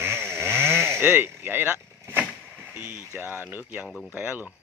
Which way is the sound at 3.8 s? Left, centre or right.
Right.